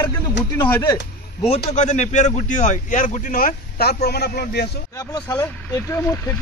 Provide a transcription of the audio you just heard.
কিন্তু গুটি নহয় দেই, বহুতে কয় যে নেপিয়াৰৰ গুটি হয়, ইয়াৰ গুটি নহয়, তাৰ প্ৰমাণ আপোনাক দি আছো। আপোনালোক চালে এইটোৱে মোৰ খেতি।